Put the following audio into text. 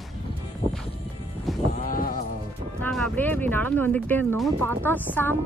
நாங்கள் அப்படியே இப்படி நடந்து வந்துக்கிட்டே இருந்தோம். பார்த்தா செம்ம.